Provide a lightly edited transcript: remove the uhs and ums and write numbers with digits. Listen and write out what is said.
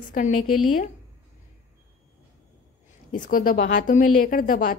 करने के लिए। इसको दबा हाथों में लेकर दबा।